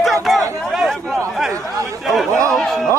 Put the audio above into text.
Oh.